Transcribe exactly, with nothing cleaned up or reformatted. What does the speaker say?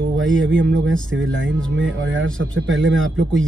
तो भाई अभी हम लोग हैं सिविल लाइंस में, और यार सबसे पहले मैं आप लोग को।